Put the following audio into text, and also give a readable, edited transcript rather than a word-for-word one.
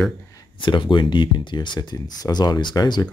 Instead of going deep into your settings. As always guys,